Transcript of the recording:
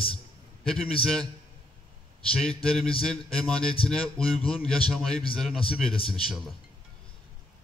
Hepimize şehitlerimizin emanetine uygun yaşamayı bizlere nasip eylesin inşallah.